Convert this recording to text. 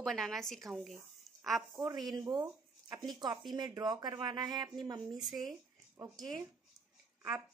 बनाना सिखाऊंगी। आपको रेनबो अपनी कॉपी में ड्रॉ करवाना है अपनी मम्मी से। ओके, आप।